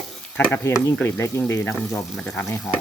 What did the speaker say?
ถ้ากระเทียมยิ่งกลีบเล็กยิ่งดีนะคุณผู้ชมมันจะทำให้หอม